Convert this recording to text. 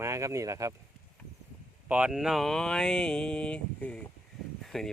มาครับนี่แหละครับ ปอนน้อย นี่